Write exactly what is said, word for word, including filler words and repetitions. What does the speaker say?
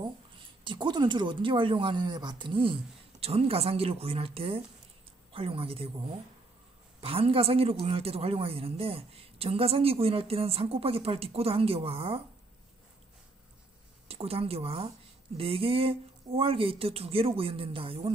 디코더는 주로 언제 활용하느냐 봤더니 전가산기를 구현할 때 활용하게 되고 반가산기를 구현할 때도 활용하게 되는데, 전가산기 구현할 때는 삼 곱하기 팔 디코더 한 개와 디코더 한 개와 네 개의 OR 게이트 두 개로 구현된다. 요건.